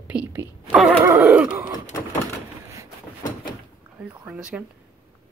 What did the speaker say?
P P. Are you recording this again?